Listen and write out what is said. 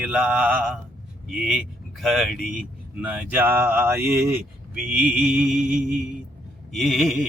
ये घड़ी न जाए बीत, ये.